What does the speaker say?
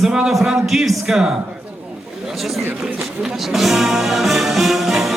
Івано-Франківська.